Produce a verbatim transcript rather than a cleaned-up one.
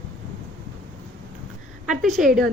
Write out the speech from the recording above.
അടുത്ത ഷെയ്ഡ്.